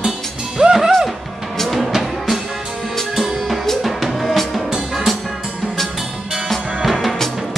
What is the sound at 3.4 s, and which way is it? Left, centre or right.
Music, centre.